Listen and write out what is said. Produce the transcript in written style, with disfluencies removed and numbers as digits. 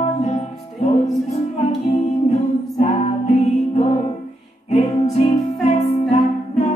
Todos os porquinhos abrigou. Grande festa.